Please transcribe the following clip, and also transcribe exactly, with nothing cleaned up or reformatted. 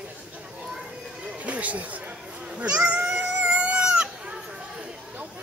Come here, sis. Come here, girl.